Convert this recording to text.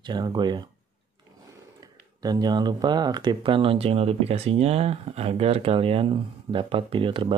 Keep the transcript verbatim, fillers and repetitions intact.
channel gue ya. Dan jangan lupa aktifkan lonceng notifikasinya agar kalian dapat video terbaru.